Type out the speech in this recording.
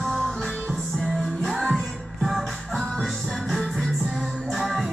Señorita, I wish I could pretend I.